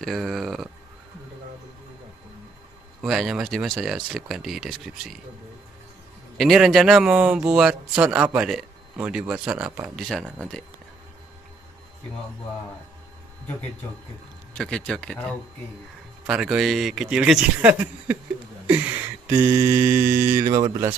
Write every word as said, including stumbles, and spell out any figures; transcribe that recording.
Eh, W A-nya Mas Dimas saya selipkan di deskripsi. Ini rencana mau buat sound apa, Dek? Mau dibuat sound apa di sana nanti? Cuma buat joget-joget. Joget-joget ya. Karaoke. Pargoy kecil-kecilan di lima belas.